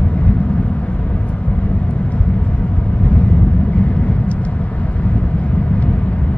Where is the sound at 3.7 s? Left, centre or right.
Left.